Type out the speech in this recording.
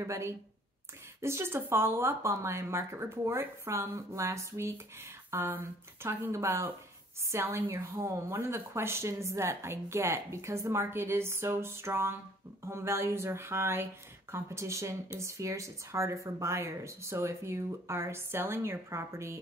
Everybody. This is just a follow-up on my market report from last week, talking about selling your home. One of the questions that I get, because the market is so strong, home values are high, competition is fierce, it's harder for buyers. So if you are selling your property